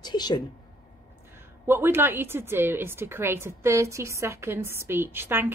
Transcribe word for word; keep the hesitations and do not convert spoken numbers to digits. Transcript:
What we'd like you to do is to create a thirty second speech thanking